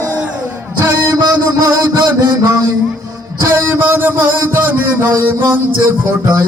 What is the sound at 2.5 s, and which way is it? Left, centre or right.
Music, right.